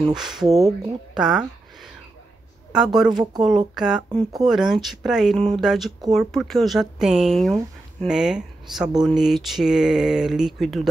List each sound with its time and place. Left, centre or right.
0.1 s speech: centre
3.1 s speech: centre
3.4 s speech: centre